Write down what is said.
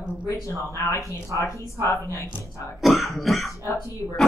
Original. Now I can't talk. He's coughing. I can't talk. It's up to you.